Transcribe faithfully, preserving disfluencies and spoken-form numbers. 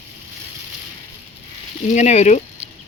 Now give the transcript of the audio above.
ഇങ്ങനെ ഒരു.